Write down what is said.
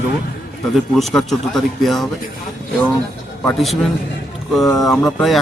দেবো। তাদের পুরস্কার 14 তারিখ দেওয়া হবে এবং পার্টিসিপেন্ট আমরা প্রায়।